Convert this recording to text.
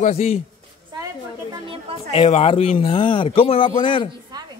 Así. ¿Sabe por qué también pasa? Se va a arruinar. ¿Cómo me va a poner?